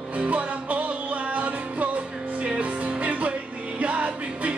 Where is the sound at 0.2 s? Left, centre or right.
Right.